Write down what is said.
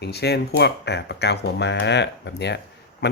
อย่างเช่นพวกปากกาหัวม้าแบบเนี้ย